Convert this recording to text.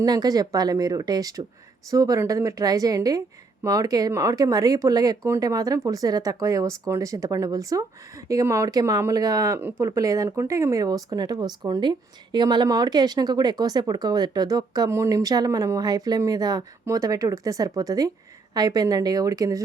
తిన్నాక చెప్పాలి మీరు టేస్ట్. సూపర్ ఉంటుంది, మీరు ట్రై చేయండి. మామిడికాయ మరీ పుల్లగా ఎక్కువ ఉంటే మాత్రం పులుసు జర తక్కువ పోసుకోండి చింతపండు పులుసు. ఇక మామిడికాయ మామూలుగా పులుపు లేదనుకుంటే ఇక మీరు పోసుకున్నట్టు పోసుకోండి. ఇక మళ్ళీ మామిడికాయ వేసినాక కూడా ఎక్కువసేపు ఉడకబెట్టొద్దు, ఒక్క 3 నిమిషాలు మనము హై ఫ్లేమ్ మీద మూత పెట్టి ఉడికితే సరిపోతుంది. అయిపోయిందండి, ఇక ఉడికింది.